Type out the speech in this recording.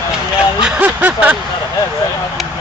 Yeah, this is ahead, right?